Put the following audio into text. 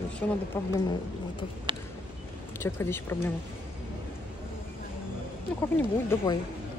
Все надо проблемы. Вот. Человек ходящая проблема. Ну, как-нибудь, давай.